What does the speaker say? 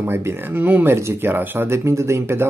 Mai bine. Nu merge chiar așa, depinde de impedanța.